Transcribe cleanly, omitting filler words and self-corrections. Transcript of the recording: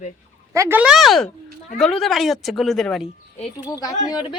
এ গলু, গলুদের বাড়ি হচ্ছে, গলুদের বাড়ি। এইটুকু গাঁথনি উঠবে।